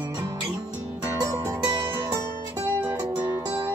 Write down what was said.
(no speech)